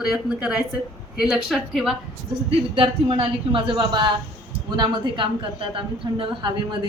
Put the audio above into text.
प्रयत्न करायचे हे लक्षात ठेवा. जसं ते विद्यार्थी म्हणाले की माझे बाबा उन्हामध्ये काम करतात, आम्ही थंड हवेमध्ये.